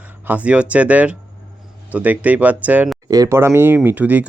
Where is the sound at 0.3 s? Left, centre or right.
Right.